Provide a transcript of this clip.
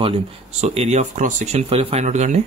Volume. So area of cross section पहिला find out गर्ने।